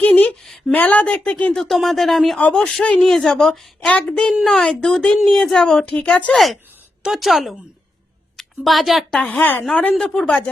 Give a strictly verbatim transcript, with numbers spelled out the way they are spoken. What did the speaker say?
কিনি। মেলা দেখতে কিন্তু তোমাদের আমি অবশ্যই নিয়ে যাব, একদিন নয় দুদিন নিয়ে যাব, ঠিক আছে? তো চলো বাজারটা, হ্যাঁ নরেন্দ্রপুর বাজার।